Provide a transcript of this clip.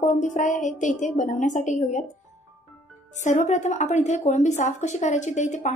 कोळंबी फ्राय आहे ते इथे बनवण्यासाठी घेऊयात. सर्वप्रथम आपण इथे कोळंबी साफ कशी करायची ते इथे.